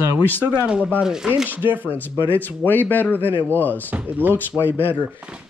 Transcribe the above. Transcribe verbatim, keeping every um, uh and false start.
So we still got about an inch difference, but it's way better than it was. It looks way better.